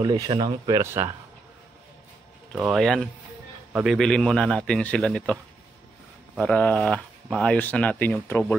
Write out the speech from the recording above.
Uli siya ng pwersa. So ayan, pabibilin muna natin sila nito para maayos na natin yung trouble.